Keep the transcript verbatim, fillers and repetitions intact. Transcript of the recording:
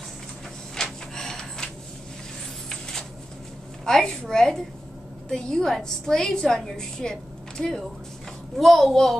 I just read that you had slaves on your ship, too. Whoa, whoa.